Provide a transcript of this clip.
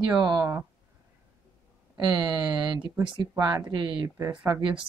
Di questi quadri per farvi.